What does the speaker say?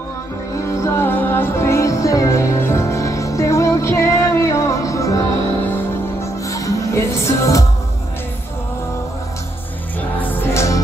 Our names are our faces, they will carry on forever. It's a long way forward.